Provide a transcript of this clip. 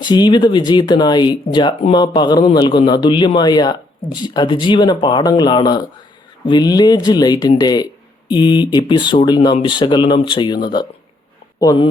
ജീവിത വിജയത്തിനായി ജാക്ക് മാ പകർന്നു നൽകുന്ന അതുല്യമായ അതിജീവന പാഠങ്ങളാണ് വില്ലേജ് ലൈറ്റിന്റെ ഈ എപ്പിസോഡിൽ നാം വിശകലനം ചെയ്യുന്നത്. 1.